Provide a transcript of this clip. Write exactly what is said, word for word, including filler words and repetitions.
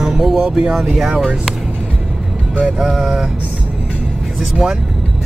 Um, we're well beyond the hours, but uh, is this one?